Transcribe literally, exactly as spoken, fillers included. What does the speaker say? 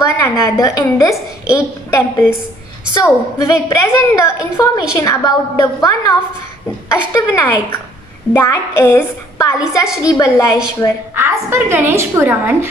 One another in these eight temples. So, we will present the information about the one of Ashtavinayak, that is Palisa Shri Ballaleshwar. As per Ganesh Puran,